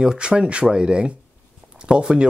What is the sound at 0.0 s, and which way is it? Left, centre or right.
Speech, right.